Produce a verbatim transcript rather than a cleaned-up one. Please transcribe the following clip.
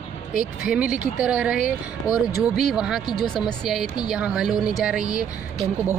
एक फैमिली की तरह रहे और जो भी वहाँ की जो समस्याएं थी यहाँ हल होने जा रही है, तो हमको बहुत।